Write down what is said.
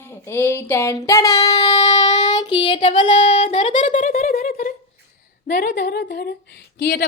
এই টান টানা, কি এটা বলো? ধরো ধরো ধরো ধরো ধরো ধরো ধরো ধরো ধরো, কি এটা?